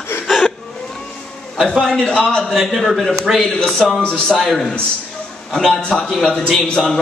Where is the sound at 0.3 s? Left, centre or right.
Centre.